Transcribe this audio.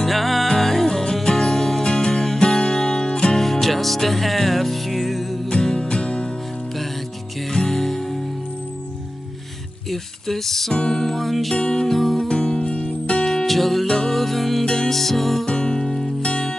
I own, just to have you back again. If there's someone you know, your love and then so.